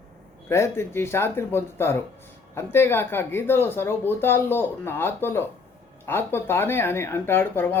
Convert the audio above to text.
ప్రయత్నించి శాంతిని పొందుతారు. అంతేగాక గీతలో సర్వభూతాల్లో ఉన్న ఆత్మ తానే అని అంటాడు పరమాత్మ.